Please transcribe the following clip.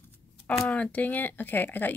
Aw, dang it. Okay, I got